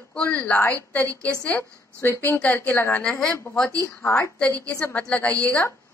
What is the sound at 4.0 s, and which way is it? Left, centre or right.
Speech, left.